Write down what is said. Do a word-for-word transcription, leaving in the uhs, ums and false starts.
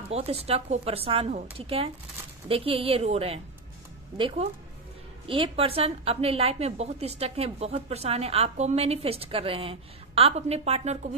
बहुत स्टक हो, परेशान हो, ठीक है। देखिए ये रो रहे हैं, देखो ये पर्सन अपने लाइफ में बहुत स्टक है, बहुत परेशान है, आपको मैनिफेस्ट कर रहे हैं। आप अपने पार्टनर को भी।